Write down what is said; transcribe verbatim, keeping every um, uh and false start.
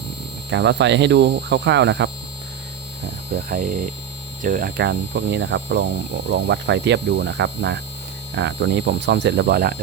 การวัดไฟให้ดูคร่าวๆนะครับ เผื่อใครเจออาการพวกนี้นะครับก็ลองลองวัดไฟเทียบดูนะครับนะ ตัวนี้ผมซ่อมเสร็จเรียบร้อยแล้ว